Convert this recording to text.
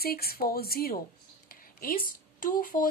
640 is 2 4.